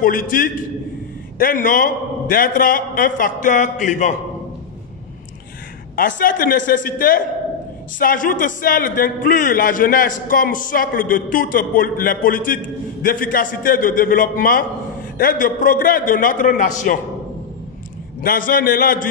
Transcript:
Politique et non d'être un facteur clivant. À cette nécessité s'ajoute celle d'inclure la jeunesse comme socle de toutes les politiques d'efficacité de développement et de progrès de notre nation. Dans un élan.